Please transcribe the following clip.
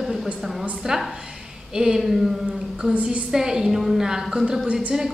Per questa mostra e consiste in una contrapposizione.